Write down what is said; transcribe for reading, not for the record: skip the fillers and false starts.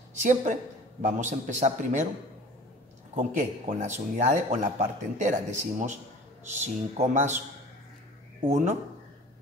Siempre vamos a empezar primero ¿con qué? Con las unidades o la parte entera. Decimos 5 más 1.